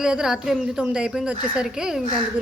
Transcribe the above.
లేదు, రాత్రి 8-9 అయిపోయింది వచ్చేసరికి. ఇంకా అందు.